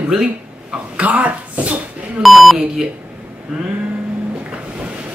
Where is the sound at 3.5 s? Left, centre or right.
Centre.